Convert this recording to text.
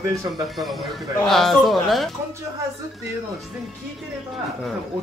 テンションだったのもよくない。ああ、そうね。昆虫ハウスっていうのを事前に聞いてれば、多分。